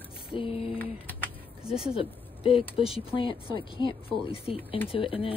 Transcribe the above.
Let's see, because this is a big bushy plant, so I can't fully see into it. And then